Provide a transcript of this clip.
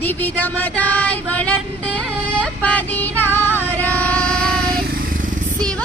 விதமதாய் வளர்ந்து 16ஆய். சிவ.